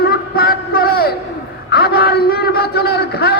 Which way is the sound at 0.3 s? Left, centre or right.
Left.